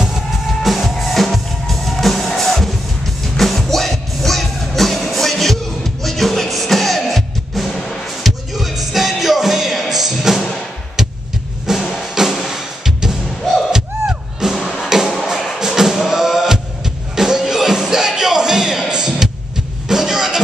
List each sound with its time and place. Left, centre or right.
0.6 s music: centre
7.7 s music: centre
8.2 s music: centre
11.7 s music: centre
14.6 s music: centre
14.9 s music: centre